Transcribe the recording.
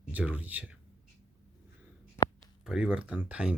જરૂરી છે. પરિવર્તન થાય.